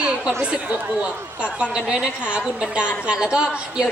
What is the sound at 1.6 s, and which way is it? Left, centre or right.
A woman's voice, centre.